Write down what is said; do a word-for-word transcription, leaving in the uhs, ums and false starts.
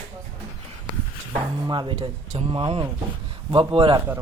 જમવા બેઠા, જમવા હું બપોરા કરવા.